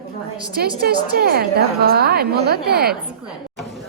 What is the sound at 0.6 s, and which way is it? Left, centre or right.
A woman's voice, right.